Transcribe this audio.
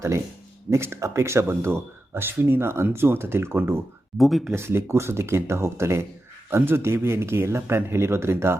Next Apeksha ಬಂದು ಅಶ್ವಿನಿನ ಅಂಜು ಅಂತ ತಿಳ್ಕೊಂಡು ಭೂಮಿ ಪ್ಲೇಸಲ್ಲಿ ಕೂರ್ಸೋದಕ್ಕೆ ಅಂತ ಹೋಗ್ತಾಳೆ. ಅಂಜು ದೇವಯಾನಿಗೆ ಎಲ್ಲ ಪ್ಲ್ಯಾನ್ ಹೇಳಿರೋದ್ರಿಂದ.